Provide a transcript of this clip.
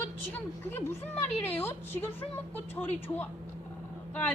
지금 그게 무슨 말이래요? 지금 술 먹고 저리 좋아가.